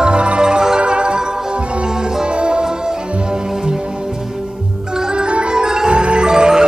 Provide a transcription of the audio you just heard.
(no speech)